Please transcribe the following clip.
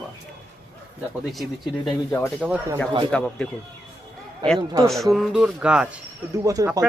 দেখো, দেখিয়ে দিচ্ছি রেড হাইব্রিড জাবাটিকাবা। জাবুটিকাবা দেখুন, এত সুন্দর গাছ। 2 বছরের ফল।